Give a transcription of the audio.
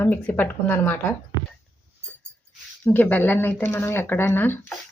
Mixie పట్టుకుందనమాట. ఇంక బెల్లాన్ని అయితే మనం ఎక్కడైనా.